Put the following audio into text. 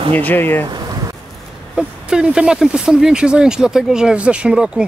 nie dzieje. No, tym tematem postanowiłem się zająć dlatego, że w zeszłym roku